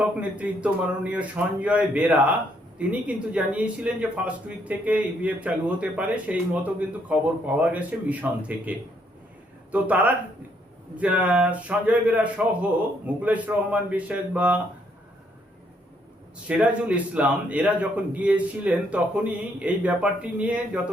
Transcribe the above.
নেতৃত্ব মাননীয় সঞ্জয় বেরা, তিনি কিন্তু জানিয়েছিলেন যে ফার্স্ট উইক থেকে ইভিএফ চালু হতে পারে। সেই মতো কিন্তু খবর পাওয়া গেছে মিশন থেকে। তো তারা সঞ্জয় বেরা সহ মুখলেস রহমান বিশ্বাস বা সিরাজুল ইসলাম, এরা যখন গিয়েছিলেন তখনই এই ব্যাপারটি নিয়ে যত